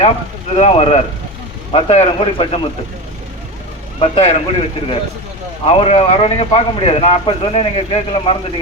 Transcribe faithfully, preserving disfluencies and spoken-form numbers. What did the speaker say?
ஏமாத்துறதுக்கு தான் வர்றாரு. பத்தாயிரம் கோடி பச்சைமுத்து பத்தாயிரம் கோடி வச்சிருக்காரு. அவர் அவரை நீங்கள் பார்க்க முடியாது. நான் அப்போ சொன்னேன், நீங்கள் கேட்கல, மறந்துட்டீங்க.